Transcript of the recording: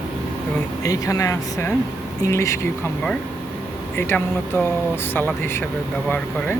এবং এইখানে আছে ইংলিশ কিউকাম্বার, এটা মূলত সালাদ হিসেবে ব্যবহার করে।